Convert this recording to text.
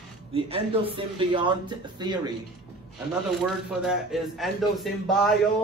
The endosymbiont theory. Another word for that is endosymbiont.